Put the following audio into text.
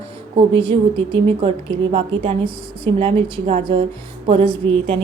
कोबी जी होती ती मी कट केली. बाकी त्याने सिमला मिरची, गाजर, परसबी त्यांनी.